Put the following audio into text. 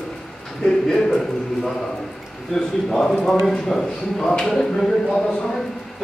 Երբ եք ուզում դատանեք։ Տեսի, դատի բաներ չկա, շուտ հարցերեք, մենք էլ պատասխանենք։